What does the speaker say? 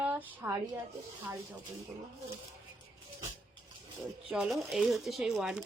শাড়ি আছে, শাড়িটা ওপেন করবো। হ্যাঁ, তো চলো, এই হচ্ছে সেই ওয়ান।